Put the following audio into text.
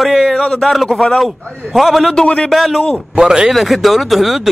Daarla kufadaw hooba la dugudi beelu. War ciidanka dawladda xuduudda.